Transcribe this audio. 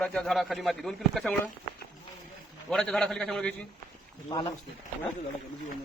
वडाच्या झाडाखाली माती 2 किलो कशामुळे? वडाच्या झाडाखाली कशामुळे घ्यायची?